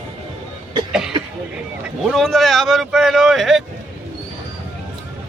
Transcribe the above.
350 రూపాయలు.